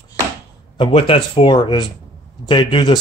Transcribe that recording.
And what that's for is they do this.